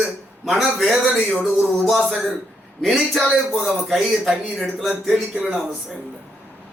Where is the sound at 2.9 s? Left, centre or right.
Centre.